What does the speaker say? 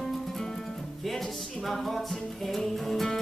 Can't you see my heart's in pain?